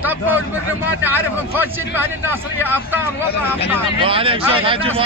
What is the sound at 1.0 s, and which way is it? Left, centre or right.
Speech, centre.